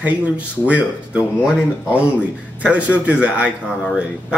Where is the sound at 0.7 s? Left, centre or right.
Centre.